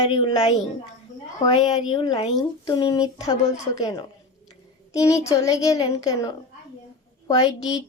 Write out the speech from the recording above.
Are you lying? Why are you lying? তুমি মিথ্যা বলছো কেন? তিনি চলে গেলেন কেন? Why did